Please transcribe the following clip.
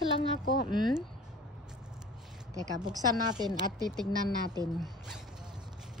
Lang ako. Teka, buksan natin at titignan natin.